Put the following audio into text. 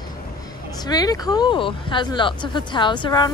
It's really cool. Has lots of hotels around.